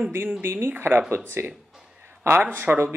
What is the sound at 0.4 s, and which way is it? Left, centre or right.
Speech, right.